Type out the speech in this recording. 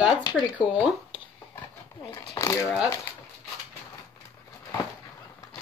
That's pretty cool. Right. Gear up.